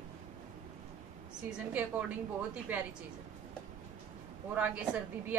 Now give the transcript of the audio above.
Season के according बहुत ही प्यारी चीज है। और आगे सर्दी भी।